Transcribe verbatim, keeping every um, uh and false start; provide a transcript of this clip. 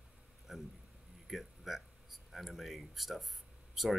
And you get that anime stuff. Sorry.